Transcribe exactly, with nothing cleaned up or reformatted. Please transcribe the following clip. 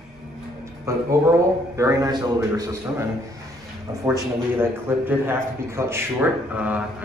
But overall, very nice elevator system, and unfortunately that clip did have to be cut short. Uh,